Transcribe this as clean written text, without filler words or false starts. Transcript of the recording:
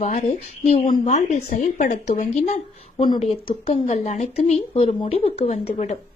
நீ உன் வாழ்வில் செயல்பட துவங்கினால் உன்னுடைய துக்கங்கள் அனைத்துமே ஒரு முடிவுக்கு வந்துவிடும்.